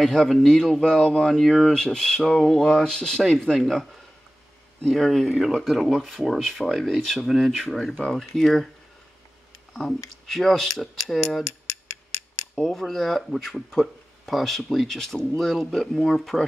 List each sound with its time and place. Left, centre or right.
0.0 s speech: centre
2.7 s speech: centre
3.5 s speech: centre
4.9 s speech: centre
8.3 s speech: centre
9.8 s speech: centre
12.5 s speech: centre